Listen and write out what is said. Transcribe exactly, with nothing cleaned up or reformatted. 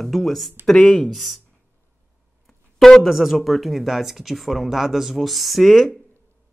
Duas, três. Todas as oportunidades que te foram dadas, você